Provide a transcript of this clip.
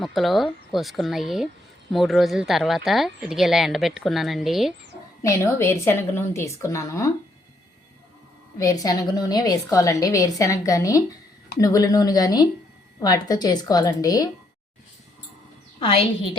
ముక్కలు కోసుకున్నాయి. 3 రోజుల తర్వాత ఇది ఇలా ఎండబెట్టుకున్నానండి. నేను వేరుశనగ నూనె తీసుకున్నాను. వేరుశనగ నూనె వేసుకోవాలండి. వేరుశనగ కానీ నువ్వుల నూనె కానీ వాటితో చేసుకోవాలండి. Oil heat.